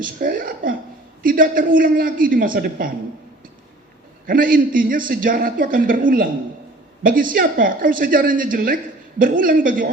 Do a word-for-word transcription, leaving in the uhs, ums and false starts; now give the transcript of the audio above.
Supaya apa? Tidak terulang lagi di masa depan. Karena intinya sejarah itu akan berulang. Bagi siapa? Kalau sejarahnya jelek, berulang bagi.